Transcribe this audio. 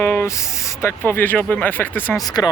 Tak powiedziałbym, efekty są skromne.